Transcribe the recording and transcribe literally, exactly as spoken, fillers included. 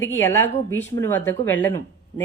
తిరిగి ఎలాగూ భీష్ముని వద్దకు వెళ్ళను.